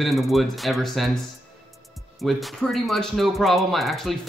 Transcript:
Been in the woods ever since with pretty much no problem. I actually